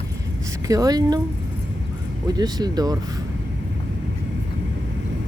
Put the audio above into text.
З Кёльну у Дюссельдорф.